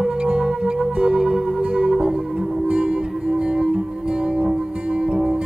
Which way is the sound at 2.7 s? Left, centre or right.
Right.